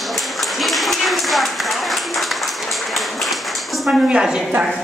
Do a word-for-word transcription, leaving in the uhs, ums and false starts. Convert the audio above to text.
Dziękujemy bardzo. Z panią Jaziek. Tak.